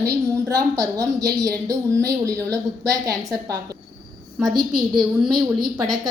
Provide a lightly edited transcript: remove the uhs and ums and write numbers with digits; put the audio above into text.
தமிழ் மூன்றாம் பருவம் இயல் 2 உண்மை ஒளியில் உள்ள book back answer பார்க்கலாம். மதிப்பீடு: உண்மை ஒளி படக்க.